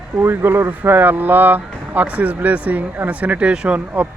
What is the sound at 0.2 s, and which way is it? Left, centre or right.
Speech, right.